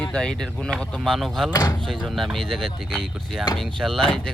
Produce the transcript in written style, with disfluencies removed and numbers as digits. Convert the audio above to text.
তাই ইটের গুণগত মানও ভালো, সেই জন্য আমি এই জায়গা থেকে ই করছি। আমি ইনশাল্লাহ এই জায়গা।